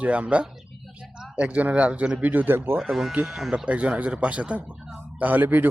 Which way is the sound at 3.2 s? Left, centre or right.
Centre.